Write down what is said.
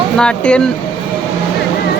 Nadine.